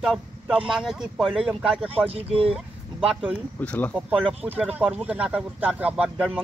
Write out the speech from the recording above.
तब मांगे कि पहले ही हम कहा के कह दी जे बात होई। पूछला। पहले पूछ ले करबू के ना करबू, तार का बाद।